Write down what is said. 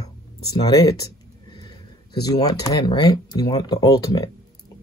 It's not it. Because you want 10, right? You want the ultimate.